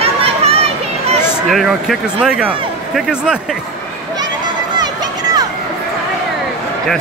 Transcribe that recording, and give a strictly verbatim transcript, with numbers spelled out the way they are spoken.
Yeah, you're gonna kick his leg out. Kick his leg. Get another leg. Kick it out. Yeah.